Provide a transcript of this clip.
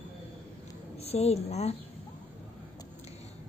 Sei lá.